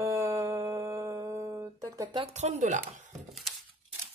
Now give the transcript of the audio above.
Tac, tac, tac, 30 dollars.